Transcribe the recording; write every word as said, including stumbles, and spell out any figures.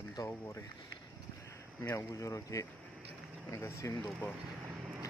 دا وګورئ، میا ګجرو کې د سیند اوبه.